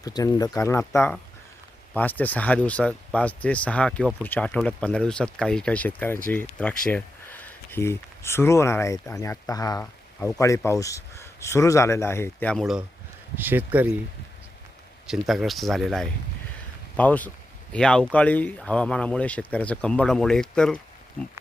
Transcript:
प्रचंड, कारण आत्ता 5 ते 6 दिवसात, 5 ते 6 किंवा पुढच्या आठवड्यात, 15 दिवसात काही काही शेतकऱ्यांची द्राक्ष ही सुरू होणार आहेत आणि आत्ता हा अवकाळी पाऊस सुरू झालेला आहे, त्यामुळं शेतकरी चिंताग्रस्त झालेला आहे. पाऊस हे अवकाळी हवामानामुळे शेतकऱ्याचं कंबरडं एकतर.